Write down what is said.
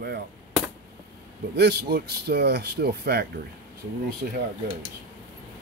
Out. But this looks still factory, so we're going to see how it goes.